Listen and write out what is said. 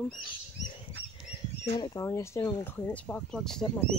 We had it going yesterday on the clearance spark plug, so that might be.